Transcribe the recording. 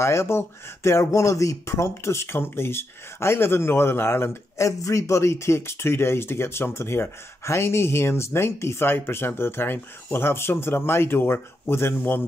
Reliable. They are one of the promptest companies. I live in Northern Ireland. Everybody takes 2 days to get something here. Heinnie Haynes, 95% of the time, will have something at my door within 1